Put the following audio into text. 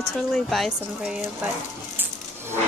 Totally buy some for you, but.